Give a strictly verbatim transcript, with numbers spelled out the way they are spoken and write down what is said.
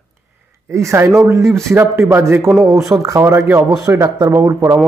এই সাইনোলিভ সিরাপটি বা যে কোনো ঔষধ খাওয়ার আগে অবশ্যই ডাক্তারবাবুর পরামর্শ।